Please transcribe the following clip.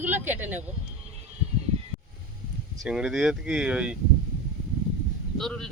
এগুলো কেটে নেব। চিংড়ি দিয়ে কি ওই তরুল।